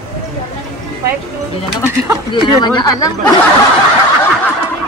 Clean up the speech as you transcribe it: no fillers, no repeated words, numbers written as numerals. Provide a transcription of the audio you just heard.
5-2. Hindi na naman niya alam.